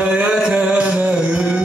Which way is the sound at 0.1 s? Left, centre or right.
Centre.